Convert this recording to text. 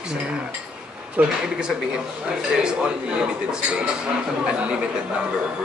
Sa lahat. So, ibig sabihin, there is only limited space, unlimited number of